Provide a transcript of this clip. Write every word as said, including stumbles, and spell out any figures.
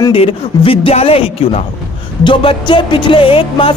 मंदिर, विद्यालय ही क्यों ना हो। जो बच्चे पिछले एक माह।